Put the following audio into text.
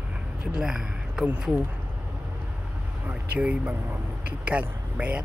Rất là công phu. Họ chơi bằng một cái cành bé.